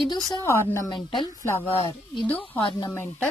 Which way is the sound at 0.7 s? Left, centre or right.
Centre.